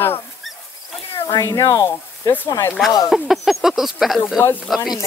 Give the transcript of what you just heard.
I know. This one I love. Those bad There was one in